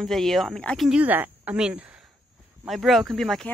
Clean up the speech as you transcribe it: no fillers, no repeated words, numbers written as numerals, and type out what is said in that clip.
Video. I mean, I can do that. I mean, my bro can be my camera.